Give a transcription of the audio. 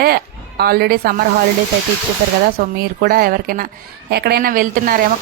Already summer holidays అయితే ఇచ్చేసారు కదా, సో మీరు కూడా ఎవరికైనా ఎక్కడైనా వెళ్తున్నారేమో.